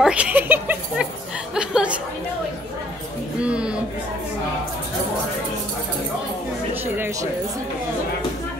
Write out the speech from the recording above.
Barking. There she is.